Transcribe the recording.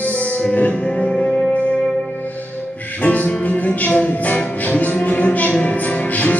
Свет. Жизнь не кончается, жизнь не кончается, жизнь.